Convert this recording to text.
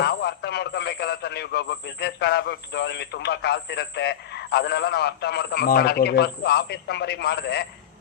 ನಾವು ಅರ್ಥ ಮಾಡ್ಕೊಬೇಕಲ್ಲ ಸರ್, ನೀವು ಒಬ್ಬ ಬಿಸ್ನೆಸ್ ಮ್ಯಾನ್ ಆಗ್ಬಿಟ್ಟು ನಿಮಗೆ ತುಂಬಾ ಕಾಲ್ಸ್ ಇರುತ್ತೆ, ಅದನ್ನೆಲ್ಲ ನಾವು ಅರ್ಥ ಮಾಡ್ಕೊಬೇಕು. ಅದಕ್ಕೆ ಫಸ್ಟ್ ಆಫೀಸ್ ನಂಬರಿಗೆ ಮಾಡಿದೆ.